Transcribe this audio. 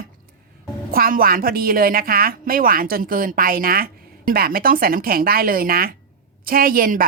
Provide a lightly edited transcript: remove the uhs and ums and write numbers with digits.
ความหวานพอดีเลยนะคะ ไม่หวานจนเกินไปนะ แบบไม่ต้องใส่น้ำแข็งได้เลยนะ แช่เย็นแบบ